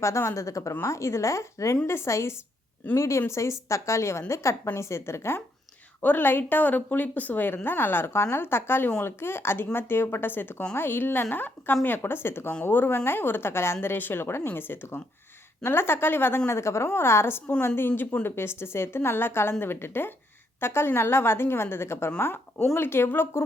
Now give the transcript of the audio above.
பதம் வந்ததுக்கப்புறமா இதில் 2 size medium size தக்காளியை வந்து கட் பண்ணி சேர்த்துருக்கேன். ஒரு லைட்டாக ஒரு புளிப்பு சுவை இருந்தால் நல்லாயிருக்கும். அதனால் தக்காளி உங்களுக்கு அதிகமாக தேவைப்பட்டால் சேர்த்துக்கோங்க, இல்லைன்னா கம்மியாக கூட சேர்த்துக்கோங்க. ஒரு வெங்காயம் ஒரு தக்காளி அந்த ரேஷியோவில் கூட நீங்கள் சேர்த்துக்கோங்க. நல்லா தக்காளி வதங்கினதுக்கப்புறம் ஒரு அரை ஸ்பூன் வந்து இஞ்சி பூண்டு பேஸ்ட்டு சேர்த்து நல்லா கலந்து விட்டுட்டு தக்காளி நல்லா வதங்கி வந்ததுக்கப்புறமா உங்களுக்கு எவ்வளோ